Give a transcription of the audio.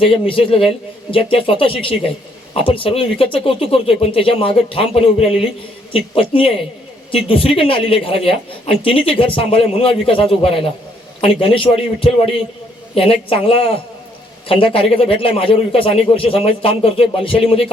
त्याच्या मिसेसला जाईल, ज्या त्या स्वतः शिक्षिका आहेत. आपण सर्व विकासचं कौतुक करतोय, पण त्याच्या मागं ठामपणे उभी राहिलेली ती पत्नी आहे, ती दुसरीकडनं आलेली आहे घरात या आणि तिने ते घर सांभाळले म्हणून हा विकास आज उभा राहिला. आणि गणेशवाडी, विठ्ठलवाडी यांना एक चांगला खंदा कार्यकर्ता भेटला आहे. माझ्यावर विकास अनेक वर्ष समाजात काम करतोय, बलशालीमध्ये.